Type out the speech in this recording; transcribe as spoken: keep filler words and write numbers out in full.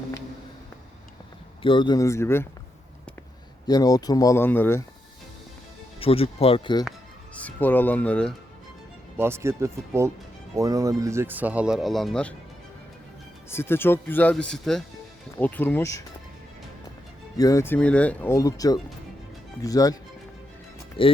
Gördüğünüz gibi yine oturma alanları, çocuk parkı, spor alanları, basket ve futbol oynanabilecek sahalar, alanlar. Site çok güzel bir site. Oturmuş. Yönetimiyle oldukça güzel.